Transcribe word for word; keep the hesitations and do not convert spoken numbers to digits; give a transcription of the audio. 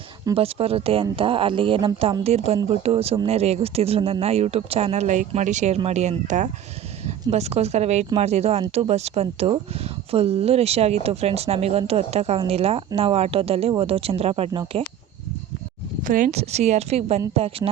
Bus ಬರುತ್ತೆ ಅಂತ. ಅಲ್ಲಿಗೆ ನಮ್ಮ ತಮ್ಮದಿರು ಬಂದ್ಬಿಟ್ಟು ಸುಮ್ಮನೆ ರೇಗಿಸ್ತಿದ್ರು ನನ್ನ, YouTube channel like ಮಾಡಿ, ಶೇರ್ ಮಾಡಿ ಅಂತ. ಬಸ್ಗೋಸ್ಕರ ವೆಯ್ಟ್ ಮಾಡ್ತಿದ್ದು, ಅಂತೂ ಬಸ್ ಬಂತು. ಫುಲ್ಲು ರಶ್ ಆಗಿತ್ತು ಫ್ರೆಂಡ್ಸ್, ನಮಗಂತೂ ಹತ್ತಕ್ಕಾಗಲಿಲ್ಲ. ನಾವು ಆಟೋದಲ್ಲೇ ಹೋದೋ ಚಂದ್ರಪಟ್ಟಣಕ್ಕೆ. Friends, C R ಪಿಗೆ ಬಂದ ತಕ್ಷಣ.